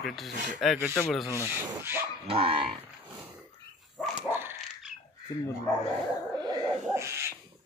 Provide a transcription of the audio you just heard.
کٹے شٹے، اے کٹا بڑا سوہنا۔